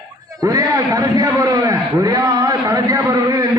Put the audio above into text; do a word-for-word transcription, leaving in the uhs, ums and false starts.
ஒரே ஆள் கடைசியா போறவங்க, ஒரே ஆள் கடைசியா போறவங்க. ரெண்டு.